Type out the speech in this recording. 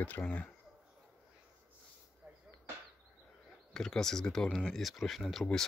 Проветривания. Каркас изготовлен из профильной трубы.